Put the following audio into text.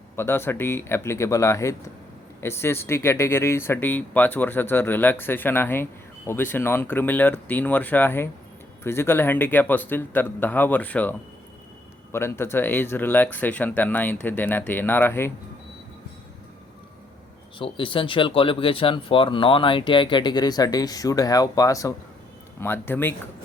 पदासाठी ॲप्लिकेबल आहेत. SC ST कॅटेगरीसाठी 5 वर्षाचं रिलॅक्सेशन आहे. OBC non creamy layer 3 वर्ष आहे. फिजिकल हँडिकॅप असतील तर 10 वर्ष पर्यंतचं एज रिलॅक्सेशन त्यांना इथे देण्यात येणार आहे. So essential qualification for non ITI कॅटेगरीसाठी should have pass Madhyamik.